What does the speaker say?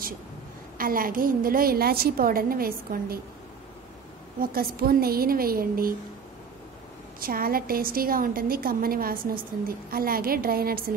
అలాగే ఇందులో ఇలాచీ పౌడర్ని వేసుకోండి. ఒక స్పూన్ నెయ్యిని వేయండి. చాలా టేస్టీగా ఉంటుంది, కమ్మని వాసన వస్తుంది. అలాగే డ్రై నట్స్ని.